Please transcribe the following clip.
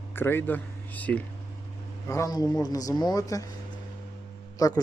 Крейда, сіль. Гранулу можна замовити. Також.